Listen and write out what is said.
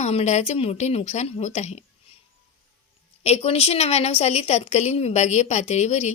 महामंडळाचे मोठे नुकसान होत आहे. 1999 साली तत्कालीन विभागीय पातळीवरील.